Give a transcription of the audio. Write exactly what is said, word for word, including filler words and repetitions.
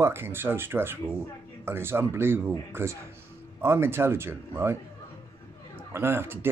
Fucking so stressful, and it's unbelievable because I'm intelligent, right? And I have to